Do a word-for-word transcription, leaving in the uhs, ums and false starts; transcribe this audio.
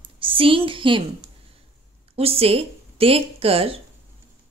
Seeing him, उसे देखकर।